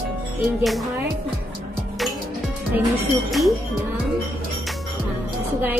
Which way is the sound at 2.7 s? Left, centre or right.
Centre.